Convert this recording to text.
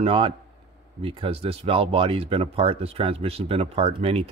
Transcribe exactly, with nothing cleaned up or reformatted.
Not, because this valve body's been apart, this transmission's been apart many